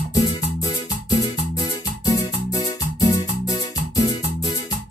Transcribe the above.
(no speech)